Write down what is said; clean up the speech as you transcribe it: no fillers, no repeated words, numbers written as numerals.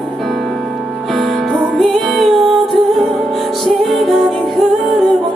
봄이 오듯 시간이 흐르고.